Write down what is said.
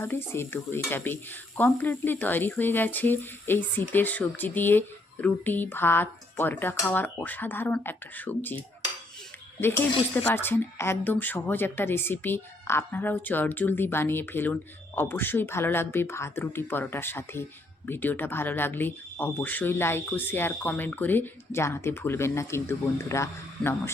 সেদ্ধ হয়ে যাবে। কমপ্লিটলি তৈরি হয়ে গেছে এই শীতের সবজি দিয়ে রুটি, ভাত, পরোটা খাওয়ার অসাধারণ একটা সবজি। দেখেই বুঝতে পারছেন একদম সহজ একটা রেসিপি। আপনারাও চটজলদি বানিয়ে ফেলুন, অবশ্যই ভালো লাগবে ভাত, রুটি, পরোটার সাথে। ভিডিওটা ভালো লাগলে অবশ্যই লাইক ও শেয়ার, কমেন্ট করে জানাতে ভুলবেন না কিন্তু বন্ধুরা। নমস্কার।